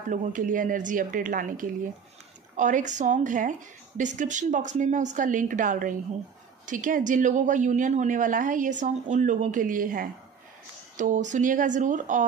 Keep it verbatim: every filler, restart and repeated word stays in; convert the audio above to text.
आप लोगों के लिए एनर्जी अपडेट लाने के लिए। और एक सॉन्ग है, डिस्क्रिप्शन बॉक्स में मैं उसका लिंक डाल रही हूँ, ठीक है। जिन लोगों का यूनियन होने वाला है ये सॉन्ग उन लोगों के लिए है, तो सुनिएगा ज़रूर। और।